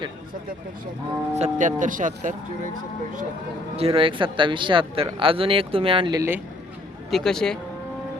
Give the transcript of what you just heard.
7776. 7776. 012776. 012776. अजून एक तुम्ही आणलेले, ती कसे?